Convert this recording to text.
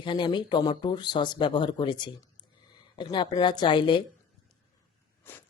এখানে আমি টমেটোর সস ব্যবহার করেছি। এখানে আপনারা চাইলে